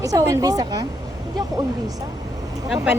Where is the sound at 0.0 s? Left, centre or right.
Centre.